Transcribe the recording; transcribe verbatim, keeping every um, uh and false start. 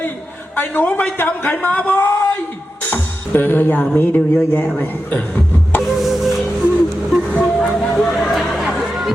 ไอ้หนูไม่จำใครมาบอย ตัวอย่างมีดูเยอะแยะไป